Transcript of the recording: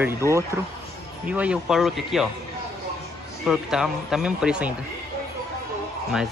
Do outro. E aí o Power Up aqui, ó. O Power Up tá mesmo preço ainda. Mas